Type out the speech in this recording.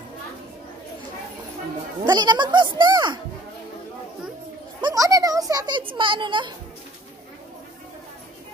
Dali na, magmas na. Mag-ano na ako si Ate Edsma, ano na?